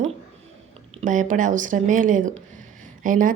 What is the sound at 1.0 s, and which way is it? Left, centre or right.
A woman's voice, right.